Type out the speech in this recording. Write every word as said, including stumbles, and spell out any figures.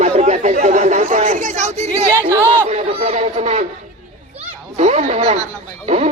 मात्र captain ball धावतोय. दुसऱ्या धावेची माग. दोन धावा, दोन.